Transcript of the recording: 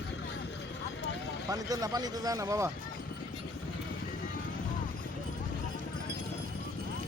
পানিতে না, পানিতে যায় না বাবা।